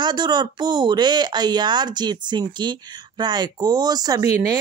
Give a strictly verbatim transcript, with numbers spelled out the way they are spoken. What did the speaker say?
बहादुर और पूरे अय्यार जीत सिंह की राय को सभी ने।